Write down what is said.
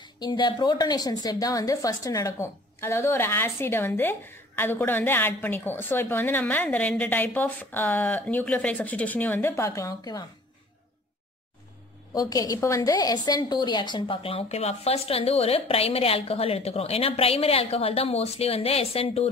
இந்த புரோட்டோனேஷன் ஸ்டெப் தான் வந்து ஃபர்ஸ்ட் நடக்கும். அதாவது ஒரு ஆசிடை வந்து அது கூட வந்து ஆட் பண்ணிக்கும். ஸோ இப்போ வந்து நம்ம இந்த ரெண்டு type of nucleophilic சப்ஸ்டிடியூஷனையும் வந்து பார்க்கலாம். ஓகேவா? ஓகே, இப்போ வந்து SN2 reaction பார்க்கலாம். ஓகேவா? ஃபர்ஸ்ட் வந்து ஒரு பிரைமரி ஆல்கஹால் எடுத்துக்கிறோம். ஏன்னா பிரைமரி ஆல்கஹால் தான் மோஸ்ட்லி வந்து SN2.